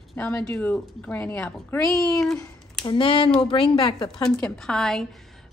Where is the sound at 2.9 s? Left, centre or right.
Left.